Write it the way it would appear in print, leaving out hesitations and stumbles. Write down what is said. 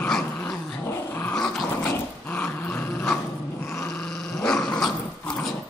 (no speech)